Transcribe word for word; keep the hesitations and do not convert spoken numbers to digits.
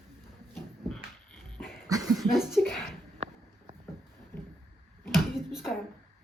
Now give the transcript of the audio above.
Настік. І відпускаємо.